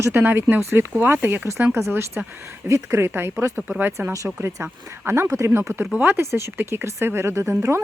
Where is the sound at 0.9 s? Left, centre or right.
Right.